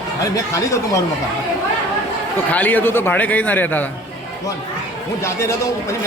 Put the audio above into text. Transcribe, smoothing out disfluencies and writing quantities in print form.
અરે, મેં ખાલી જ હતું મારું મકાન. તો ખાલી હતું તો ભાડે કઈ ના રહેતા હતા? કોણ? હું જાતે રહેતો પછી.